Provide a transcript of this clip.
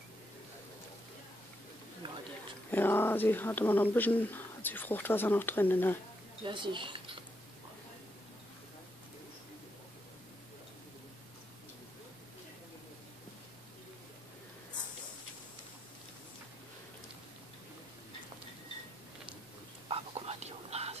Ja, sie hat immer noch ein bisschen, hat sie Fruchtwasser noch drin in der. Ja, sie. Aber guck mal, die Nase.